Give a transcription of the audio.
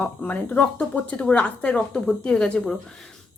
মানে রক্ত পড়ছে তো পুরো রাস্তায় রক্ত ভর্তি হয়ে গেছে পুরো।